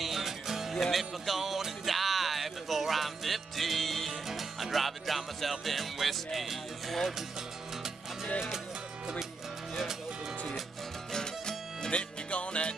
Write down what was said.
And if I'm gonna die before I'm 50, I'd rather drown myself in whiskey. And if you're gonna